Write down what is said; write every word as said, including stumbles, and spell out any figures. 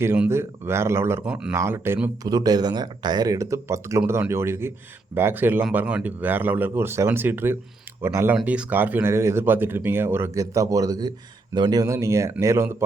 இது வந்து வேறு லெவலில் இருக்கும். நாலு டயருமே புது டயர் தாங்க. டயர் எடுத்து பத்து கிலோமீட்டர் தான் வண்டி ஓடி இருக்குது. பேக் சைடெலாம் பாருங்கள், வண்டி வேறு லெவலில் இருக்குது. ஒரு செவன் சீட்ரு ஒரு நல்ல வண்டி. ஸ்கார்பியோ நிறைய பேர் எதிர்பார்த்துட்டு இருப்பீங்க ஒரு கெத்தாக போகிறதுக்கு. இந்த வண்டியை வந்து நீங்கள் நேரில் வந்து.